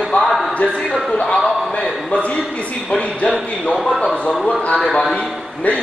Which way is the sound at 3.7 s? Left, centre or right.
Centre.